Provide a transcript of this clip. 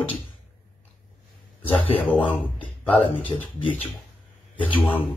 Zaake yabawangudde, paalamenti yagikubye ekigo, yagiwangudde.